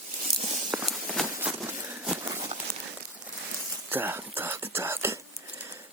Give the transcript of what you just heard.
Так.